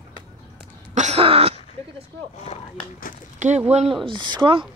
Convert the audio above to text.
Look at the squirrel. Oh, you didn't catch it. Get one squirrel.